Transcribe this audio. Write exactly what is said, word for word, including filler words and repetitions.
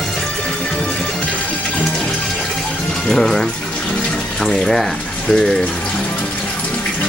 Ya kan? Kamera. Tuh.